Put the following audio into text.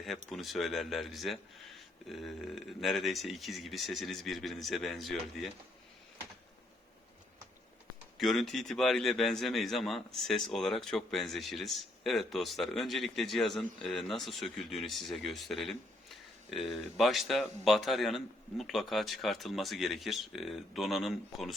Hep bunu söylerler bize. Neredeyse ikiz gibi sesiniz birbirinize benziyor diye. Görüntü itibariyle benzemeyiz ama ses olarak çok benzeşiriz. Evet dostlar, öncelikle cihazın nasıl söküldüğünü size gösterelim. Başta bataryanın mutlaka çıkartılması gerekir. Donanım konusu.